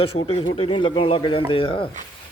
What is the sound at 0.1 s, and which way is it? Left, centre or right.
Speech, left.